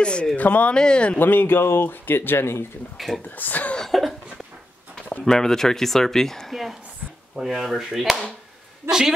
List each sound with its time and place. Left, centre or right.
0.0 s speech: left
0.4 s speech: left
0.7 s speech: centre
1.1 s speech: left
3.0 s speech: centre
3.3 s speech: left
3.7 s speech: centre
5.2 s a woman's voice: centre